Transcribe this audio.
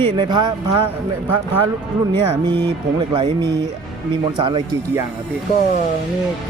ในพระรุ่นเนี้ยมีผงเหล็กไหลมีมวลสารอะไรกี่อย่างครับพี่ ก็มี